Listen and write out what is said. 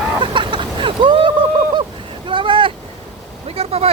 Woo! Grabe! May karpa ba?